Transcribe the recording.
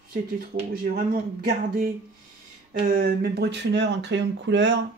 C'était trop. J'ai vraiment gardé mes Brutfuner en crayon de couleur.